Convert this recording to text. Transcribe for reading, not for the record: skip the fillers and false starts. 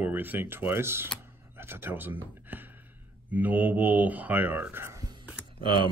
Before we think twice. I thought that was a Noble Hierarch.